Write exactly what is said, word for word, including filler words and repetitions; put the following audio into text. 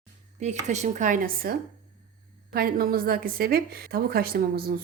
Bir iki taşım kaynasın. Kaynatmamızdaki sebep tavuk haşlamamızın.